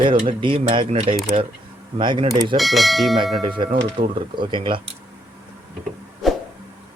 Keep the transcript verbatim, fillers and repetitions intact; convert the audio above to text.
பேர் வந்து டிமேக்னடைசர், மேக்னடைசர் ப்ளஸ் டிமேக்னடைசர்னு ஒரு டூல் இருக்குது, ஓகேங்களா?